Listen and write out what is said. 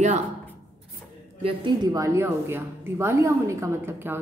व्यक्ति दिवालिया हो गया। दिवालिया होने का मतलब क्या?